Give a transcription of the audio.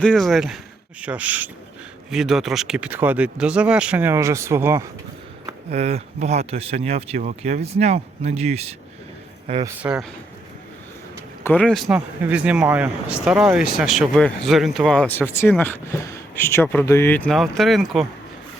Дизель. Ну що ж, відео трошки підходить до завершення вже свого. Багато сьогодні автівок я відзняв. Надіюсь, все корисно відзнімаю. Стараюся, щоб ви зорієнтувалися в цінах, що продають на авторинку.